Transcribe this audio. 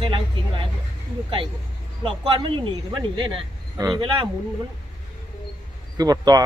ในหลังเก๋งหลาย มันอยู่ใกล้ รอบก่อนมันอยู่นี่ ก็มานี่เลยนะ อันนี้เวลาหมุนมัน คือบ่ต่อ